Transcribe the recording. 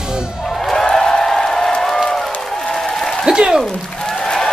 Thank you.